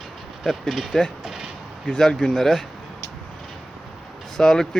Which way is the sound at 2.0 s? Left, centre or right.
Centre.